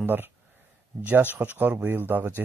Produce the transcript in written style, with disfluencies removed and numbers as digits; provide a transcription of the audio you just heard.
Жаш кочкор, быйыл дагы.